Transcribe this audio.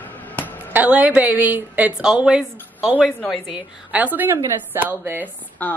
LA, baby. It's always, always noisy. I also think I'm gonna sell this.